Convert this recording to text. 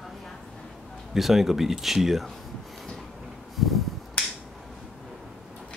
This one you got to be itchy.